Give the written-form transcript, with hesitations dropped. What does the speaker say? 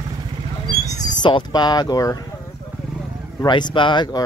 Salt bag or rice bag or